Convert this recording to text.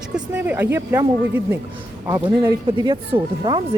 Кисневий, а є плямовивідник. А вони навіть по 900 грам за